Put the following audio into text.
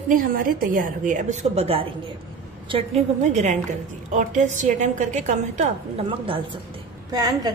चटनी हमारी तैयार हो गई। अब इसको बघारेंगे। चटनी को मैं ग्राइंड कर दी और टेस्ट ये टाइम करके कम है तो आप नमक डाल सकते हैं। पैन।